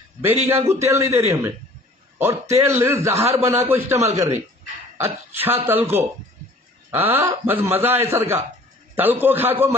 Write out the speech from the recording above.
बेरिंगा को तेल नहीं दे रही हमें, और तेल जहर बना को इस्तेमाल कर रही। अच्छा तल को, हाँ, मजा है सर का, तल को खा को।